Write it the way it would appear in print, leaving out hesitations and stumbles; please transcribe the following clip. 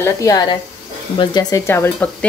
तैयार है, बस जैसे चावल पकते।